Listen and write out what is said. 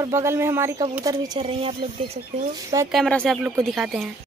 और बगल में हमारी कबूतर भी चल रही है, आप लोग देख सकते हो। बैक कैमरा से आप लोग को दिखाते हैं।